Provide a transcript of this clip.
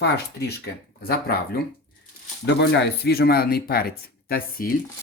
Фарш трішки заправлю. Добавляю свіжомелений перець та сіль.